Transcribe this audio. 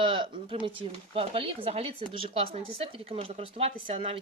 При митті полів. Взагалі це дуже класний антисептик, яким можна користуватися навіть.